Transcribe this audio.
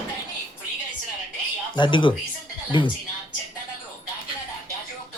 దా దిగు దిగు.